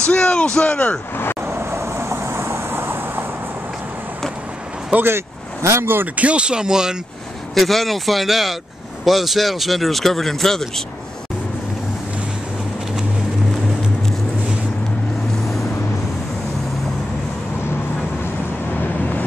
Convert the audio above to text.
Seattle Center! Okay, I'm going to kill someone if I don't find out why the Seattle Center is covered in feathers.